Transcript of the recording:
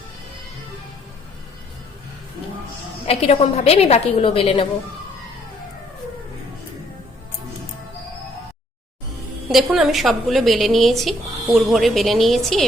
একই রকমভাবে আমি বাকিগুলো বেলে নেব। দেখুন, আমি সবগুলো বেলে নিয়েছি, পুর ভরে বেলে নিয়েছি।